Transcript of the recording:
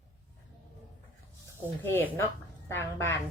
กรุงเทพเนาะต่างบ้าน